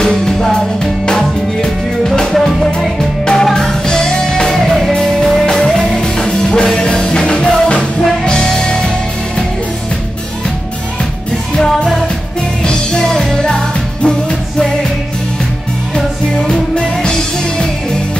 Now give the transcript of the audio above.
Everybody asking if you look okay. Oh, I say, when I see your face, it's not a thing that I would change, 'cause you're amazing.